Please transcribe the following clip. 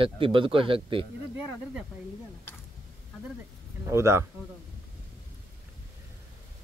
ಶಕ್ತಿ, ಬದುಕೋ ಶಕ್ತಿ. ಇದು ಬೇರೆ ಅದ್ರದ್ದೇ ಅಪ್ಪ, ಇಲ್ಲಿದೆ ಅಲ್ಲ ಅದ್ರದ್ದೇ. ಹೌದಾ? ಹೌದೌದು.